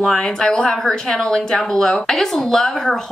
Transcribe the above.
Lines. I will have her channel linked down below. I just love her